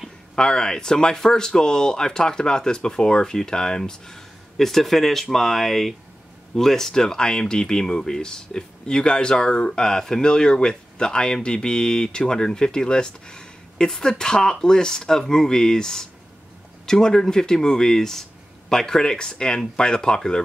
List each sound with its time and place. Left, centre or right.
0.4 s speech: centre